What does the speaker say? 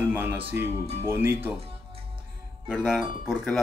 Así bonito, ¿verdad? Porque la